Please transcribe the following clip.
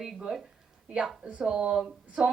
Good. Yeah, so.